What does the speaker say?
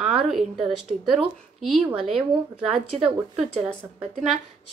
68ರಷ್ಟಿದ್ದರೂ ಈ ವಲಯವು ರಾಜ್ಯದ ಒಟ್ಟು ಜಲ ಸಂಪತ್ತಿನ